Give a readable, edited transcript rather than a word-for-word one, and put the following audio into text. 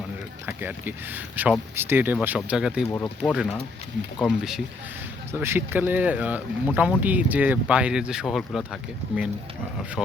থাকে আর কি। সব স্টেটে বা সব জায়গাতেই বরফ পড়ে না, কম বেশি। তবে শীতকালে মোটামুটি যে বাইরের যে শহরগুলো থাকে, মেন শহর।